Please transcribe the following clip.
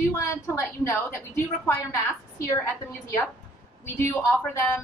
Do want to let you know that we do require masks here at the museum. We do offer them.